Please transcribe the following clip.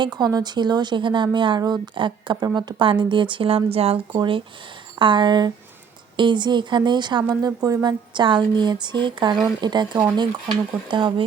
ঘন ছিল, সেখানে আমি আরও 1 কাপের মতো পানি দিয়েছিলাম জাল করে। আর এই যে এখানে সামান্য পরিমাণ চাল নিয়েছি, কারণ এটাকে অনেক ঘন করতে হবে।